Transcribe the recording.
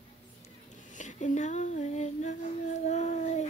And I.